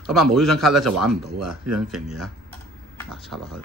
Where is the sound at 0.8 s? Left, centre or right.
Right.